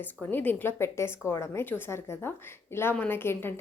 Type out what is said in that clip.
చేసుకొని దీంట్లో పెట్టేసుకోవడమే. చూసారు కదా, ఇలా మనకి ఏంటంటే.